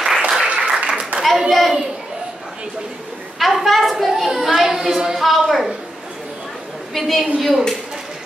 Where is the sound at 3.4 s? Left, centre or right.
Centre.